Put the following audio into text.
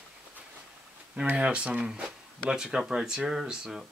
Then we have some electric uprights here. It's an